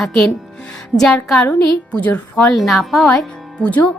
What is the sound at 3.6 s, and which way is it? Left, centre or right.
Speech, left.